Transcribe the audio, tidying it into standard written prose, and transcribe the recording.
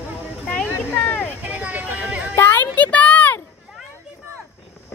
Time keeper. Time keeper.